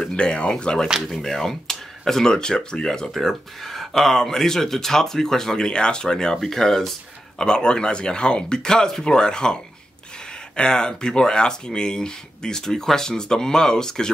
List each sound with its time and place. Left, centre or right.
0.1 s speech: centre